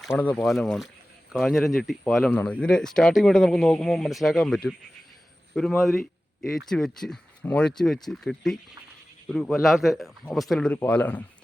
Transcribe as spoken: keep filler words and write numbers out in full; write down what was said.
പണിത പാലമാണ് കാഞ്ഞിരംചെട്ടി പാലം എന്നാണ്. ഇതിന്റെ സ്റ്റാർട്ടിങ് വേണ്ടി നമുക്ക് നോക്കുമ്പോൾ മനസ്സിലാക്കാൻ പറ്റും, ഒരുമാതിരി ഏച്ച് വെച്ച് മുഴച്ച് വെച്ച് കെട്ടി ഒരു വല്ലാത്ത അവസ്ഥയിലുള്ളൊരു പാലമാണ്.